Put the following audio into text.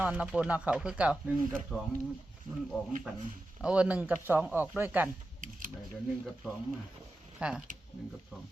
อนเนาะปู่เนาะ เขาคือเก่า 1 กับ 2 มันออกนำกัน โอ้ 1 กับ 2 ออกด้วยกัน ได้แต่ 1 กับ 2 มา ค่ะ 1 กับ 2